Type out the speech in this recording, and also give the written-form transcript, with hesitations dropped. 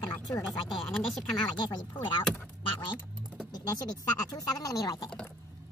About two of this right there, and then this should come out like this where you pull it out that way. There should be 2 7 millimeter right there.